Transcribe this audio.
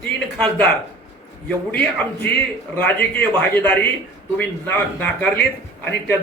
3 खासदार एवढी आमची राजकीय भागीदारी तुम्ही नाकारलीत आणि त्या.